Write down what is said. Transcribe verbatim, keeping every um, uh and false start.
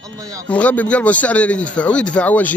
مغبي بقلبه السعر اللي يريد يدفع ويدفع أول شيء.